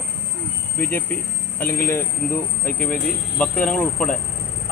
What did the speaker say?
BJP അല്ലെങ്കിൽ ഹിന്ദു ഐക്യവേദി ഭക്തജനങ്ങൾ ഉൾപ്പെടെ.